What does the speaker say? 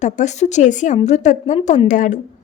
తపస్సు చేసి అమృతత్వం పొందాడు.